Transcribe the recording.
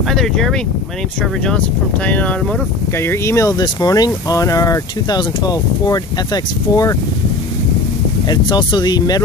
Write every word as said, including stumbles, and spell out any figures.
Hi there, Jeremy. My name's Trevor Johnson from Titan Automotive. Got your email this morning on our two thousand twelve Ford F X four. It's also the metal.